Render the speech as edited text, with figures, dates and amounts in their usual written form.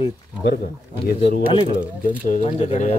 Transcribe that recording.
बरं का, हे जर उरकलं ज्यांच्याकडे.